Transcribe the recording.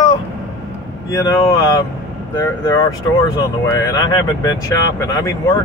You know, there are stores on the way, and I haven't been shopping. I mean, work.